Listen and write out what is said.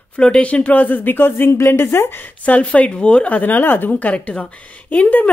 Flotation process, because zinc blende is a sulphide ore. அதனால அதுவும் correct தான். இந்த.